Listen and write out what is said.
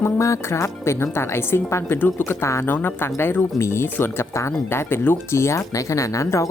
มากๆครับ เป็นน้ำตาลไอซิ่งปั้นเป็นรูปตุ๊กตาน้องนับตังได้รูปหมี ส่วนกัปตันได้เป็นลูกเจี๊ยบ ในขณะนั้นเรา